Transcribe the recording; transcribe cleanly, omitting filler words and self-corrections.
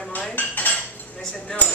Mind? And I said, no.